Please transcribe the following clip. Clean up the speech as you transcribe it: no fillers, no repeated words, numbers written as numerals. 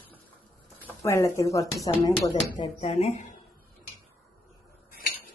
വെള്ളത്തിൽ കുറച്ച് സമയം കുതിർത്തെടുത്താണ്.